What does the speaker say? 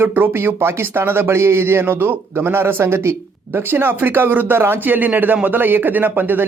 ಟ್ರೋಫಿಯು ಪಾಕಿಸ್ತಾನದ ಬಳಿಯೇ ಇದೆ ಅನ್ನೋದು ಗಮನಾರ್ಹ ಸಂಗತಿ. ದಕ್ಷಿಣ ಆಫ್ರಿಕಾ ವಿರುದ್ಧ ರಾಂಚಿಯಲ್ಲಿ ನಡೆದ ಮೊದಲ ಏಕದಿನ ಪಂದ್ಯದಲ್ಲಿ.